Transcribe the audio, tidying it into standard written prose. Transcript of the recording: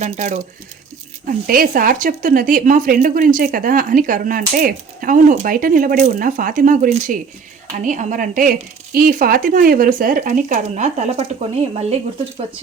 అంటాడు. అంటే సార్ చెప్తున్నది మా ఫ్రెండ్ గురించే కదా అని కరుణ అంటే, అవును బయట నిలబడి ఉన్న ఫాతిమా గురించి అని అమర్ అంటే, ఈ ఫాతిమా ఎవరు సార్ అని కరుణ తల పట్టుకొని మళ్ళీ గుర్తుకొచ్చి.